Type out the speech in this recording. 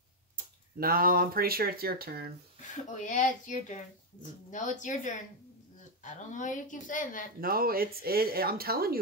No, I'm pretty sure it's your turn. Oh yeah, it's your turn. No, it's your turn. I don't know why you keep saying that. No, I'm telling you.